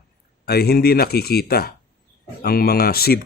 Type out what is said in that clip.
ay hindi nakikita ang mga seed.